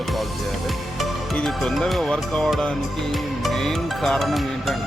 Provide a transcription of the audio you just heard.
Solve చేయాలి. ఇది తొందరగా వర్క్ అవ్వడానికి మెయిన్ కారణం ఏంటంటే.